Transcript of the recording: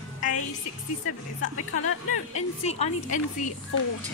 A67, is that the colour? No, NC, I need NC40.